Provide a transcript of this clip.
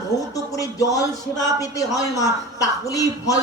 ধৌত করে জল সেবা পেতে হয় মা, তাহলেই ফল।